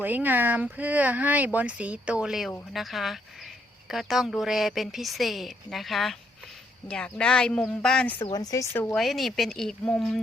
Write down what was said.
วยงามเพื่อให้บอนสีโตเร็วนะคะ ก็ต้องดูแลเป็นพิเศษนะคะ อยากได้มุมบ้านสวนสวยๆนี่เป็นอีกมุม